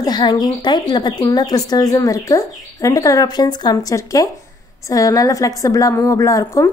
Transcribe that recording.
இது hanging type. இதில் பார்த்தீங்கன்னா கிறிஸ்டல்ஸும் இருக்குது. ரெண்டு கலர் ஆப்ஷன்ஸ் காமிச்சிருக்கேன். ஸோ நல்லா ஃப்ளெக்சிபிளாக மூவபிளாக இருக்கும்.